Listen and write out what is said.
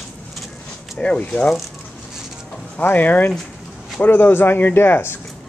There we go. Hi, Aaron. What are those on your desk?